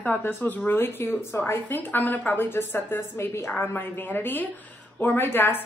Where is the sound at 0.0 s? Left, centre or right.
Left.